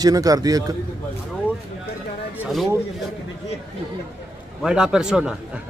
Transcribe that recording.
Cardíaca. Salud. Buena persona.